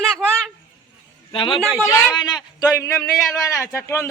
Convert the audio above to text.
નાખવા. તમે પૈસા આવવાના તો એમને એમ નહીં આલવાના ચકલો.